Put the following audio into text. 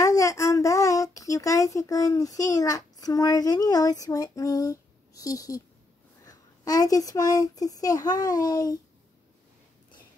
Now that I'm back, you guys are going to see lots more videos with me. Hee hee. I just wanted to say hi.